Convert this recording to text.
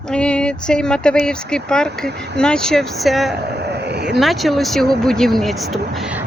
Цей Матвеївський парк началось його будівництво.